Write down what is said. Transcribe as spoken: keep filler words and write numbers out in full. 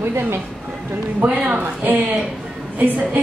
Muy de México. Yo no Bueno, eh, es,